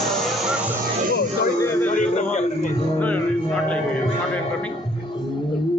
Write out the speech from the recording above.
No, it's not like it's not interrupting.